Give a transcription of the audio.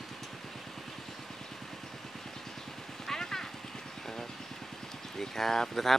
ไปแล้วค่ะ ครับ สวัสดีครับเดินทาง